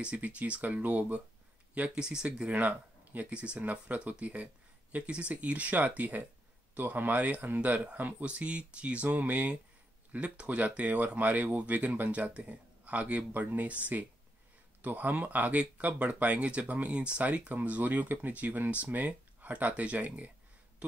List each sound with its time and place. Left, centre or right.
0.0 s speech: right
1.8 s speech: centre
14.8 s speech: right